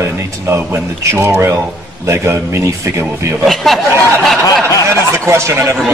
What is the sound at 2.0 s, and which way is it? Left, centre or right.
A man's voice, right.